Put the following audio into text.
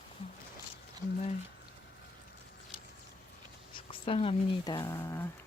정말 속상합니다.